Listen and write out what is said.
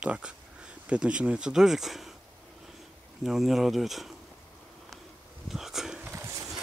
Так, опять начинается дождик. Меня он не радует. Так.